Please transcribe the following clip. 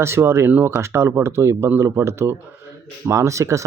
వారు ఎన్నో కష్టాలు పడుతూ, ఇబ్బందులు పడుతూ, మానసిక.